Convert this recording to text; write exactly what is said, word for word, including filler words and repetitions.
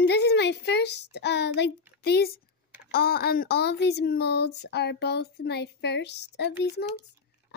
This is my first, uh, like these, all, um, all of these molds are both my first of these molds.